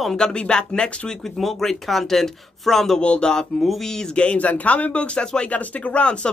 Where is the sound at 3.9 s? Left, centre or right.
Centre.